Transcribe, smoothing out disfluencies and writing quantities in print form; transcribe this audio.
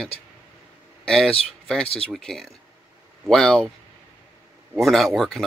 As fast as we can while we're not working.